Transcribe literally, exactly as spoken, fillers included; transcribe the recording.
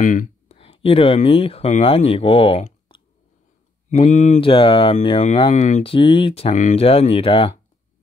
이름이 흥안이고 문자 명앙지 장자니라.